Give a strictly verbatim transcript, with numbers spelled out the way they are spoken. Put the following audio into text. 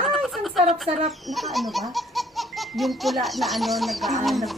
Ay, ang sarap-sarap. Naka ano ba? Yung pula na ano, nag, uh, nag